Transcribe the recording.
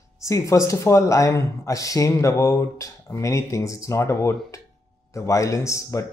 See, first of all, I'm ashamed about many things. It's not about the violence, but